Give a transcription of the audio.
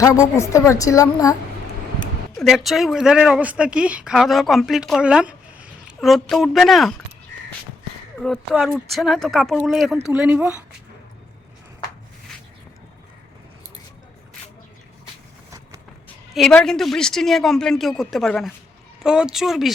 খাবো বুঝতে পারছিলাম না। তো দেখছো এই ওয়েদারের অবস্থা কি। খাওয়া দাওয়া কমপ্লিট করলাম, রোদ তো উঠবে না, রোদ তো আর উঠছে না, তো কাপড়গুলো এখন তুলে নিব। এবার কিন্তু বৃষ্টি নিয়ে কমপ্লেন কেউ করতে পারবে না, প্রচুর বৃষ্টি।